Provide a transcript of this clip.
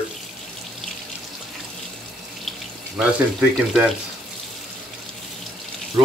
Nice and thick and dense.